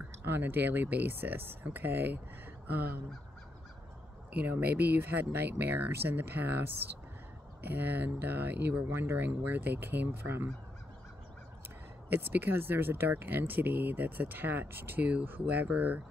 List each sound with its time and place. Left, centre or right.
0.2 s speech: right
4.3 s speech: right
12.1 s speech: right